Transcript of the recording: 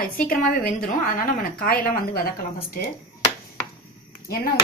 சீக்கிரமாகவே வெந்துடும். அதனால நம்ம காயெல்லாம் வந்து வதக்கலாம். ஃபஸ்ட்டு எண்ணெய்.